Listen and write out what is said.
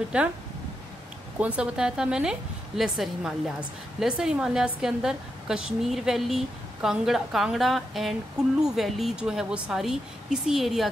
बेटा कौन सा बताया था मैंने? Lesser Himalayas. Lesser Himalayas के अंदर Kashmir valley, Kangra and Kullu valley जो है वो सारी इसी एरिया।